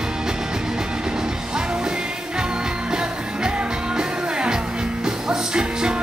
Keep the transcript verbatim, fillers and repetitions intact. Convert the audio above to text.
Halloween night at the Claremont Atlanta. A strip joint.